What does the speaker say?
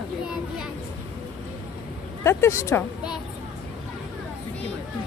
Та ти що? 10.